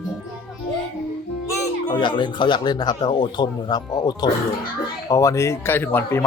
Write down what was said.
เขาอยากเล่นเขาอยากเล่นนะครับ แต่ว่าอดทนอยู่นะครับก็อดทนอยู่ เพราะวันนี้ใกล้ถึงวันปีใหม่